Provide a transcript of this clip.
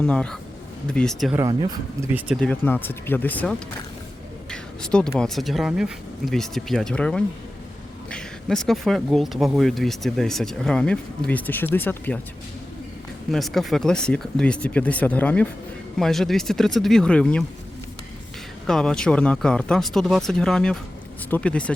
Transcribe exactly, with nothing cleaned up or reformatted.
Монарх двісті грамів, двісті дев'ятнадцять п'ятдесят, сто двадцять грамів, двісті п'ять гривень. Нескафе Голд вагою двісті десять грамів, двісті шістдесят п'ять. Нескафе Класік двісті п'ятдесят грамів, майже двісті тридцять дві гривні. Кава чорна карта сто двадцять грамів, сто п'ятдесят.